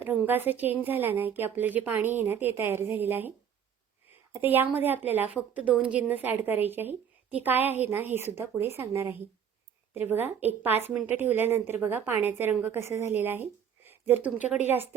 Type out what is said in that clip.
रंग असा चेंज झाला ना की आपलं जे पाणी आहे ना ते तयार झालेलं आहे. आता यामध्ये आपल्याला फक्त 2 जिन्नस ॲड करायचे आहे. ती काय आहे ना हे सुद्धा पुढे सांगणार आहे. तर बघा, एक 5 मिनटं ठेवल्यानंतर बघा पाण्याचा रंग कसा झालेला आहे. जर तुमच्याकडे जास्त